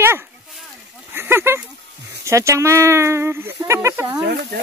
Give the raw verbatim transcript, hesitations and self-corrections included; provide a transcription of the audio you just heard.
Sợ chăng mà.